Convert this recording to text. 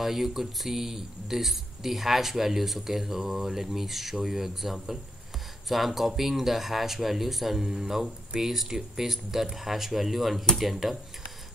You could see this, the hash values. Okay, so let me show you example. So I'm copying the hash values and now paste that hash value and hit enter.